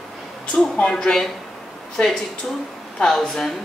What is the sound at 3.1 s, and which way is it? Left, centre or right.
Speech, centre.